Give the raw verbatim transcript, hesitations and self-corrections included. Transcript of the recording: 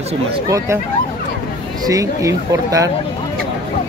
Su mascota, sin importar.